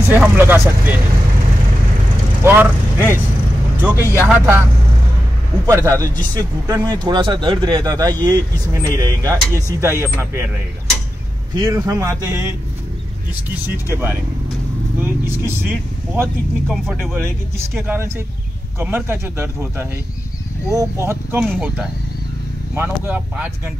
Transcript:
से हम लगा सकते हैं। और रेस जो कि यहाँ था ऊपर था, तो जिससे घुटन में थोड़ा सा दर्द रहता था, ये इसमें नहीं रहेगा, ये सीधा ही अपना पैर रहेगा। फिर हम आते हैं इसकी सीट के बारे में। तो इसकी सीट बहुत इतनी कंफर्टेबल है कि जिसके कारण से कमर का जो दर्द होता है वो बहुत कम होता है। मानो कि आप 5 घंटे।